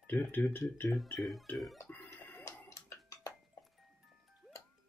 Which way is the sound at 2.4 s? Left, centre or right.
Left.